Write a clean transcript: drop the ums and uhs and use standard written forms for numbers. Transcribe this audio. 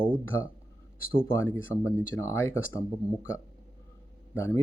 బౌద్ధ స్తూపానికి సంబంధించిన ఆయక స్తంభం ముక్క. దాని మీద.